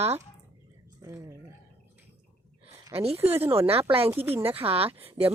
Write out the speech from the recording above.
อันนี้คือถนนหน้าแปลงที่ดินนะคะ เดี๋ยว